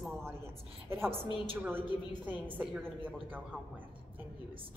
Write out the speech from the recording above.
Small audience. It helps me to really give you things that you're going to be able to go home with and use.